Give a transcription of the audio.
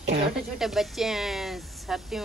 छोटे छोटे बच्चे हैं, सर्दियों।